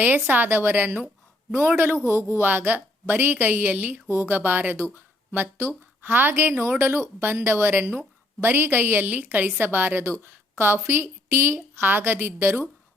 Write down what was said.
ವಯಸ್ಸಾದವರನ್ನು ನೋಡಲು ಹೋಗುವಾಗ ಬರಿಗೈಯಲ್ಲಿ ಹೋಗಬಾರದು ಮತ್ತು ಹಾಗೆ ನೋಡಲು ಬಂದವರನ್ನು ಬರಿಗೈಯಲ್ಲಿ ಕಳಿಸಬಾರದು. Coffee, tea ಆಗದಿದ್ದರೂ.